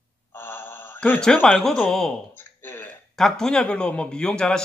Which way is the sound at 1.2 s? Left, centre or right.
Centre.